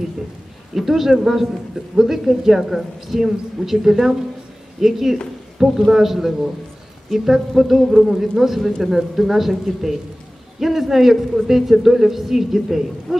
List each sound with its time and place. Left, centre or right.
0.7 s a woman's voice: centre